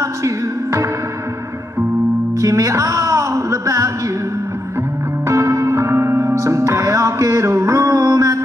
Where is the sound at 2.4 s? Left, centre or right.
Right.